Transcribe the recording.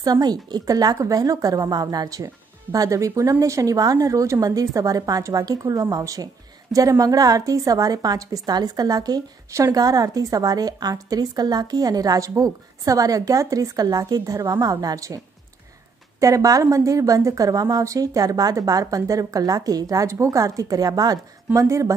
સમય 1 કલાક વહેલો કરવામાં આવનાર છે. ભાદરવી પૂનમને શનિવારના રોજ મંદિર સવારે 5 વાગે ખોલવામાં આવશે, જ્યારે મંગળા આરતી સવારે 5:45 કલાકે, શણગાર આરતી સવારે 8:30 કલાકે અને રાજભોગ સવારે 11:30 કલાકે ધરવામાં આવનાર છે. ત્યારે બાલ મંદિર બંધ કરવામાં આવશે. ત્યારબાદ 12:15 કલાકે રાજભોગ આરતી કર્યા બાદ મંદિર બંધ.